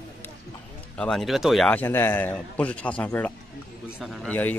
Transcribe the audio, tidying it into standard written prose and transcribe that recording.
老板，你这个豆芽现在不是差3分了，不是差3分，有。